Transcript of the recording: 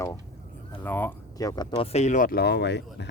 ล้อ เกี่ยวกับตัวซี่ลวดล้อไว้นะ